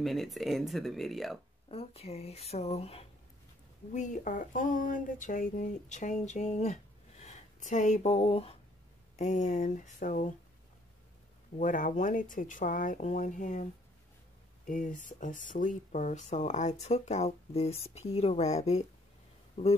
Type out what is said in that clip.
Minutes into the video. Okay, so we are on the changing table, and so what I wanted to try on him is a sleeper. So I took out this Peter Rabbit little.